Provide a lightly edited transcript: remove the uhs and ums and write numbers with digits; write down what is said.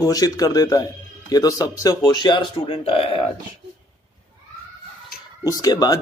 घोषित कर देता है, ये तो सबसे होशियार स्टूडेंट आया है आज। उसके बाद।